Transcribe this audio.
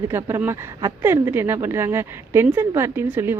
அதுக்கப்புறமா அத்தை இருந்துட்டு என்ன பண்ணுறாங்க, டென்ஷன் பார்ட்டின்னு சொல்லி.